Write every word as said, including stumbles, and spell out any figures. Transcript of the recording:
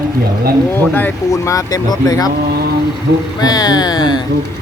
เกี่ยวลั่น โอ้ได้ปูนมาเต็มรถเลยครับ ทุก แม่ ทุก